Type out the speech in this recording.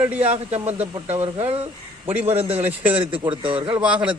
நேரடியாக சம்பந்தப்பட்டவர்கள், வெடிமருந்துகளை சேகரித்து கொடுத்தவர்கள், வாகனத்தை.